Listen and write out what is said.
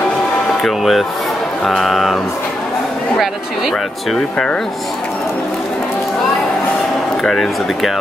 Going with Ratatouille. Ratatouille Paris. Guardians of the